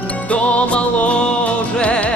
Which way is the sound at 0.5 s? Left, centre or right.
Left.